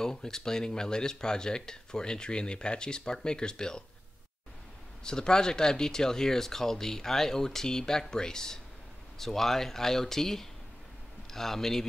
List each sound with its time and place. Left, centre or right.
0.0 s speech: centre
5.0 s speech: centre